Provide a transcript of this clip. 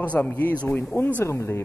Jesu in unserem Leben.